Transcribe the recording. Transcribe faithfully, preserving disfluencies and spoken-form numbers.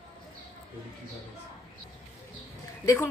দেখুন।